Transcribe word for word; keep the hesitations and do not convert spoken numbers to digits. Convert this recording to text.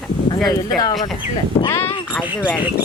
அந்த எள்ளு தாவ. அது வேற.